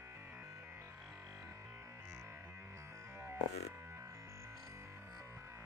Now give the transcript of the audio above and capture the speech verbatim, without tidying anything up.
(no speech)